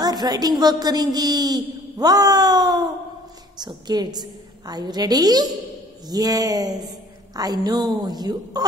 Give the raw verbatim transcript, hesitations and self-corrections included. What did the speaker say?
Writing work करेंगी। Wow! So kids, are you ready? Yes, I know you.